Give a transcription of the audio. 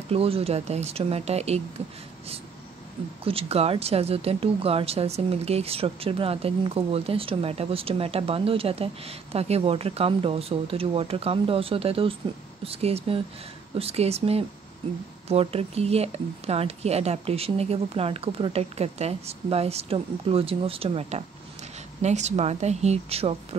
Close हो जाता है। स्टोमेटा एक कुछ गार्ड सेल्स होते हैं, to guard cells से मिलके एक स्ट्रक्चर बनाते हैं जिनको बोलते हैं स्टोमेटा। वो स्टोमेटा बंद हो जाता है ताकि वाटर कम लॉस हो। तो जो वाटर कम लॉस होता है तो उस केस में वाटर की ये प्लांट की अडेप्टेशन है कि वो प्लांट को प्रोटेक्ट करता है by closing of stomata. Next बात है हीट शॉक।